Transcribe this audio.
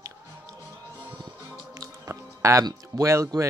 Will Gray.